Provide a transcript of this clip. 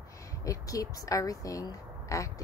It keeps everything active.